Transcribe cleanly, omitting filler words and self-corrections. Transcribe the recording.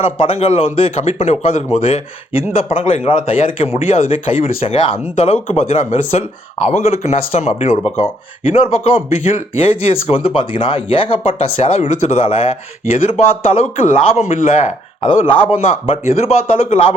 படங்களில் வந்து கமிட் பண்ணி உட்காந்துருக்கும் போது இந்த படங்களை எங்களால் தயாரிக்க முடியாதுன்னு கைவிரிச்சாங்க. அந்த அளவுக்கு பார்த்தீங்கன்னா மெர்சல் அவங்களுக்கு நஷ்டம் அப்படின்னு ஒரு பக்கம். இன்னொரு பக்கம் பிகில் ஏஜிஎஸ்க்கு வந்து பார்த்தீங்கன்னா ஏகப்பட்ட செலவு இழுத்துட்டதால எதிர்பார்த்த அளவுக்கு லாபம் இல்லை. அதாவது லாபம் தான், பட் எதிர்பார்த்த அளவுக்கு லாபம்.